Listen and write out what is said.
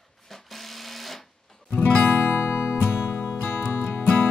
(no speech)